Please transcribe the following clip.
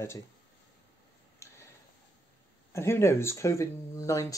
And who knows, COVID-19